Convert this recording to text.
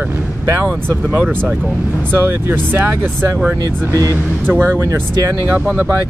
Balance of the motorcycle. So if your sag is set where it needs to be, to where when you're standing up on the bike,